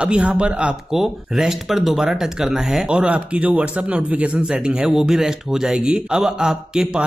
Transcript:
अब यहाँ पर आपको रेस्ट पर दोबारा टच करना है और आपकी जो WhatsApp notification setting है वो भी रेस्ट हो जाएगी। अब आपके पास